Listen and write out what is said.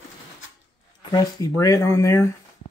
Crusty bread on there.